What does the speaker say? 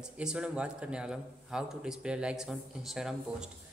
इस वीडियो में बात करने वाला हूँ how to display likes on Instagram post.